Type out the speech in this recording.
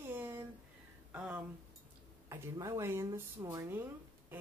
In. I did my weigh-in this morning.